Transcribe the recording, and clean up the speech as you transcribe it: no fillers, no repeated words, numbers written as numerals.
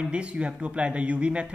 This you have to apply the UV method.